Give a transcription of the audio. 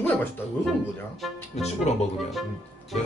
정말 맛있다. 왜 그런 거냐? 친구랑 먹으면.